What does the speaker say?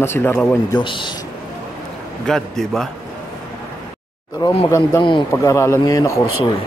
Na sila raw ang Diyos. God, di ba? Pero magandang pag-aralan ngayon na kurso eh.